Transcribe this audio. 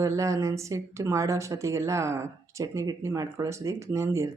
ಎಲ್ಲ ನೆನೆಸಿಟ್ಟು ಮಾಡೋ ಅಷ್ಟೊತ್ತಿಗೆಲ್ಲ ಚಟ್ನಿ ಗಿಟ್ನಿ ಮಾಡ್ಕೊಳ್ಳೋ ಅಷ್ಟೊತ್ತಿಗೆ ನೆಂದಿರುತ್ತೆ.